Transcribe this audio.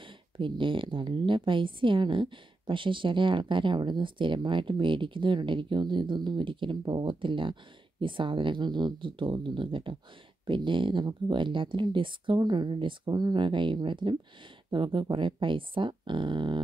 പിന്നെ നല്ല പൈസയാണ്. പക്ഷേ ചില ആൾക്കാർ അവിടെ നിന്ന് സ്ഥിരമായിട്ട് മേടിക്കുന്നവരുണ്ട്. എനിക്ക് തോന്നുന്നു ഇതൊന്നും ഒരിക്കലും പോകത്തില്ല ഈ സാധനങ്ങളെന്നൊന്നും തോന്നുന്നു കേട്ടോ. പിന്നെ നമുക്ക് എല്ലാത്തിനും ഡിസ്കൗണ്ടുണ്ട്. ഡിസ്കൗണ്ട് കഴിയുമ്പോഴത്തേനും നമുക്ക് കുറേ പൈസ.